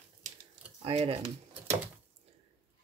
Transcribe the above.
A jedem.